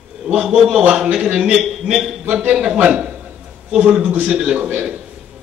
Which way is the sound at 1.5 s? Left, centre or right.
Centre.